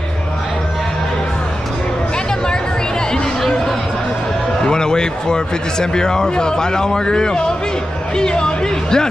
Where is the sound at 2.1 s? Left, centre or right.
Centre.